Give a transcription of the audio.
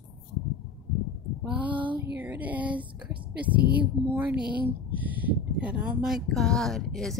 Well, here it is, Christmas Eve morning, and oh my God, is